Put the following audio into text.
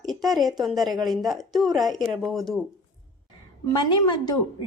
ಇತರೆ ತೊಂದರೆಗಳಿಂದ ದೂರ ಇರಬಹುದು. ಮನೆಮದ್ದು.